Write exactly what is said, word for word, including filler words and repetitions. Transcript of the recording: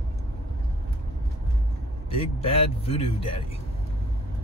Big Bad Voodoo Daddy.